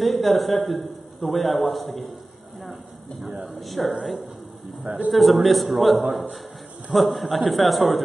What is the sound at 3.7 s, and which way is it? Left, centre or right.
Speech, centre.